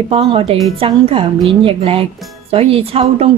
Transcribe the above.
幫我哋增強免疫力。所以秋冬。